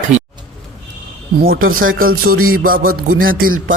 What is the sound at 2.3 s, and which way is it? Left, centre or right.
Music, right.